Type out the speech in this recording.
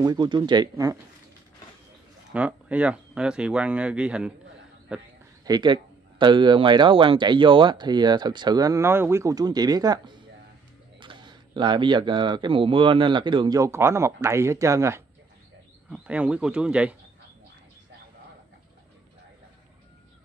Quý cô chú anh chị. Đó. Đó, thấy chưa? Đó, thì Quang ghi hình thì cái từ ngoài đó Quang chạy vô á, thì thực sự nói quý cô chú anh chị biết á, là bây giờ cái mùa mưa nên là cái đường vô cỏ nó mọc đầy hết trơn rồi, thấy không quý cô chú anh chị?